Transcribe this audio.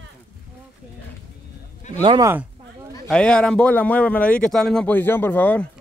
Norma, ahí arambola, muévemela ahí que está en la misma posición, por favor.